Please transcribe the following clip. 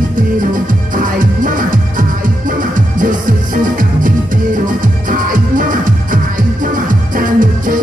Ay, mamá, yo soy su carpintero. Ay, mamá, esta noche.